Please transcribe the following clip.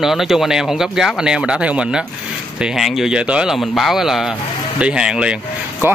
Nữa. Nói chung anh em không gấp gáp, anh em mà đã theo mình á thì hàng vừa về tới là mình báo là đi hàng liền. Có.